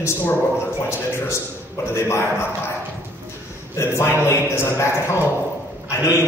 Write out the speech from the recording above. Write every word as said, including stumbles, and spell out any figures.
In store? What were their points of interest? What did they buy or not buy? And then finally, as I'm back at home, I know you